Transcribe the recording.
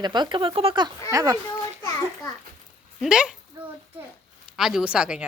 പൊക്കോ പൊക്കോ പൊക്കോ. എന്തേ? ആ ജ്യൂസാക്കാം.